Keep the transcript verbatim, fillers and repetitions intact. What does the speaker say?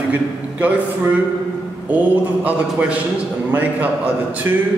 You could go through all the other questions and make up either two.